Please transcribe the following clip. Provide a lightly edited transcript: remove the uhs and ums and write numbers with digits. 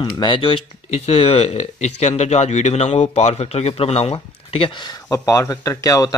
मैं जो इसके अंदर जो आज वीडियो बनाऊंगा वो पावर फैक्टर के ऊपर बनाऊंगा, ठीक है। और पावर फैक्टर क्या होता